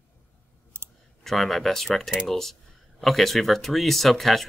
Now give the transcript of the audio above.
Drawing my best rectangles. Okay, so we have our three subcatchment